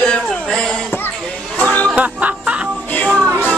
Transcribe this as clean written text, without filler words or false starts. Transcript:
Left a man.